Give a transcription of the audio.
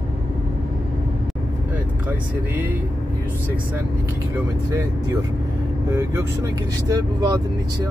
Evet, Kayseri 182 kilometre diyor. Göksun'a girişte bu vadinin içi.